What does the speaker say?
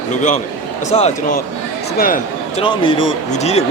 ဘယ်လိုပြောရမလဲအစကကျွန်တော်စပန်ကျွန်တော်အမေတို့လူကြီးတွေ။